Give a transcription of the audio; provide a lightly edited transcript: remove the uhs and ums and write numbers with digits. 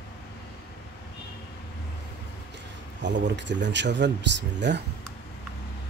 على بركة الله نشغل، بسم الله.